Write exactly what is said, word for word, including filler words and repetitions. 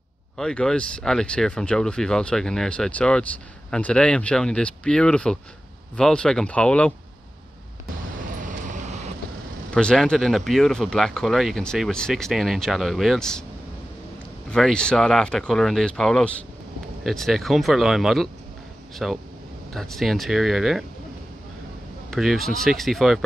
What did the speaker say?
Hi guys, Alex here from Joe Duffy Volkswagen Nearside Swords, and today I'm showing you this beautiful Volkswagen Polo, presented in a beautiful black colour, you can see, with sixteen inch alloy wheels. Very sought after colour in these Polos. It's the Comfortline model, so that's the interior there, producing sixty-five.